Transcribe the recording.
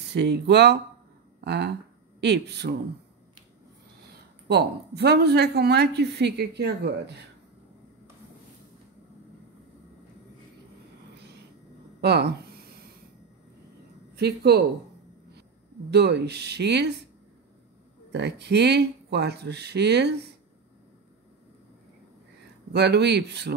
Ser igual a Y. Bom, vamos ver como é que fica aqui agora. Ó, ficou 2x, tá aqui, 4x. Agora o Y.